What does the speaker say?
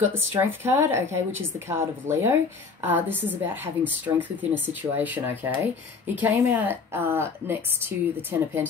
Got the Strength card, okay, which is the card of Leo. This is about having strength within a situation, okay? It came out next to the Ten of